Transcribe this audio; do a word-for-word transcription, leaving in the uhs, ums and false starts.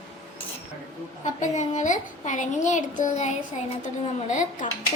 അപ്പം ഞങ്ങൾ പഴങ്കഞ്ഞി എടുത്തു ഗൈസ്. അതിനകത്തോട്ട് നമ്മൾ കപ്പ.